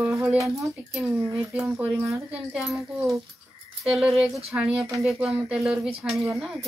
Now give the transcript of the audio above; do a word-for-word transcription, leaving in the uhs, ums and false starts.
ବହଳିଆ ନୁହଁ, ଟିକେ ମିଡ଼ିୟମ୍ ପରିମାଣରେ, ଯେମିତି ଆମକୁ ତେଲରେ ଛାଣିବା ପାଇଁ ବି, ଆମ ତେଲରେ ବି ଛାଣିବା ନା।